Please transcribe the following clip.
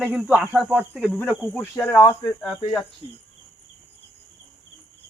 কিন্তু আসার পর থেকে বিভিন্ন কুকুর শিয়ালের আওয়াজ পেয়ে যাচ্ছি।